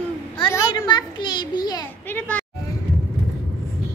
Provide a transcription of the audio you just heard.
और मेरे पास क्ले भी है। मेरे पास।